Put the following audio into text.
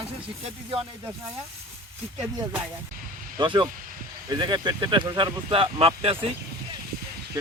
শিক্ষা দিয়েছি অনেক দেশে আয়া শিক্ষা দিয়ে যায়। দর্শক, এই জায়গায় প্রত্যেকটা শসার বস্তা মাপতে আছি।